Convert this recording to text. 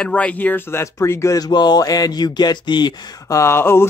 Right here, so that's pretty good as well. And you get the, oh, looks